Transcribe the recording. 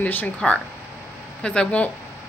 Condition card, because I won't.